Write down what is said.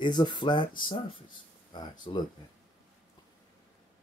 Is a flat surface. All right, so look, man.